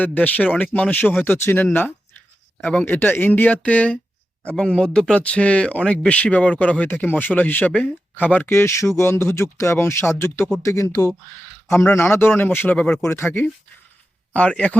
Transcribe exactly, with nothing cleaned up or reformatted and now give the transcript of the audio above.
দেশের অনেক মানুষও হয়তো চিনেন না এবং এটা ইন্ডিয়াতে এবং মধ্যপ্রাচ্যে অনেক বেশি ব্যবহার করা হয়ে থাকে মশলা হিসাবে। খাবারকে সুগন্ধযুক্ত এবং স্বাদযুক্ত করতে কিন্তু আমরা নানা ধরনের মশলা ব্যবহার করে থাকি। আর এখন।